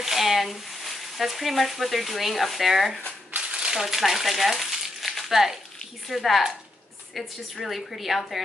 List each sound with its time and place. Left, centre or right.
0.0 s speech: centre
3.5 s a sound: centre
3.8 s a woman's voice: centre